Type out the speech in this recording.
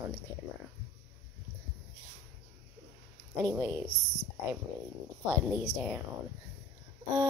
On the camera. Anyways, I really need to flatten these down.